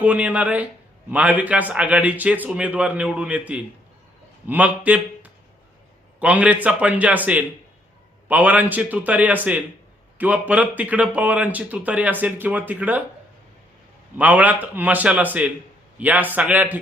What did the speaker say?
कोण येणार आहे? महाविकास आघाडीचेच उमेदवार निवडून येतील. मग ते काँग्रेसचा पंजा असेल, पवारांची तुतारी असेल किंवा परत तिकडं पवारांची तुतारी असेल किंवा तिकडं मावळात मशाल असेल, या सगळ्या ठिकाणी.